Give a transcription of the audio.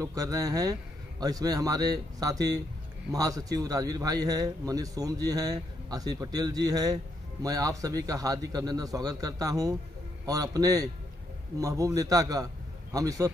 लोग कर रहे हैं और इसमें हमारे साथी महासचिव राजवीर भाई है, मनीष सोम जी हैं, आशीष पटेल जी है। मैं आप सभी का हार्दिक अभिनंदन स्वागत करता हूं और अपने महबूब नेता का हम इस वक्त।